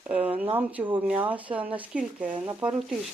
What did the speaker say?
Нам цього м'яса на скільки? На пару тижнів.